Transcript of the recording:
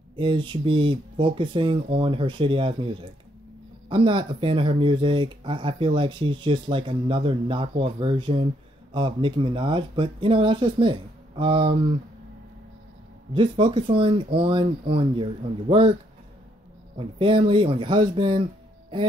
Is should be focusing on her shitty ass music. I'm not a fan of her music. I feel like she's just like another knockoff version of Nicki Minaj, but you know, that's just me. Just focus on your work, on your family, on your husband,